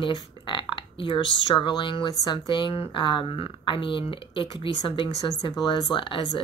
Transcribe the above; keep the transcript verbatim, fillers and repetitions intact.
If you're struggling with something, um, I mean, it could be something so simple as, as